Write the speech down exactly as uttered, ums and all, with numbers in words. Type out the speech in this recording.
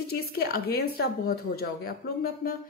चीज के अगेंस्ट आप बहुत हो जाओगे। आप लोग ना अपना।